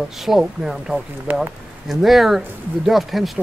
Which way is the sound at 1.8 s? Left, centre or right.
Centre.